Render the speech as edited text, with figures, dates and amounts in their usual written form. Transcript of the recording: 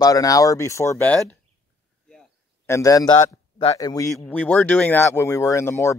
About an hour before bed. Yeah. And then that and we were doing that when we were in the more